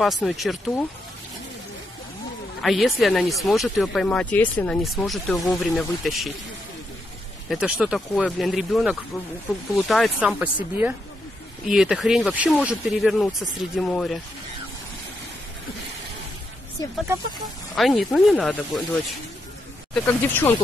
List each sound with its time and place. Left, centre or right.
0.0 s speech: centre
2.6 s speech: centre
7.4 s speech: centre
17.7 s speech: centre